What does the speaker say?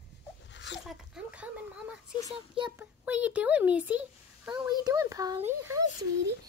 She's like, I'm coming, Mama. Cecil, yep. What are you doing, Missy? Huh, what are you doing, Polly? Hi, sweetie.